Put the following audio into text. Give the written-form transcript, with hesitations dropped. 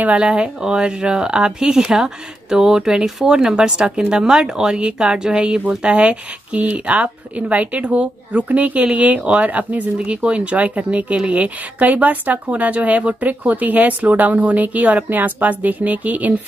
वाला है और आ भी गया। तो 24 number stuck in the mud, और ये कार्ड जो है ये बोलता है कि आप इनवाइटेड हो रुकने के लिए और अपनी ज़िंदगी को एंजॉय करने के लिए। कई बार स्टक होना जो है वो ट्रिक होती है स्लो डाउन होने की और अपने आसपास देखने की। इन।